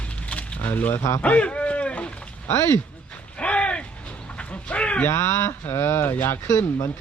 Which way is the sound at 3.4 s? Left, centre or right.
Left.